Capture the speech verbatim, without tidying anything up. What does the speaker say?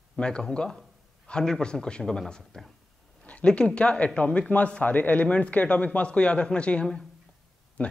मैं कहूँगा hundred percent question को बना सकते हैं। लेकिन क्या एटॉमिक मास सारे एलिमेंट्स के एटॉमिक मास को याद रखना चाहिए हमें? नहीं।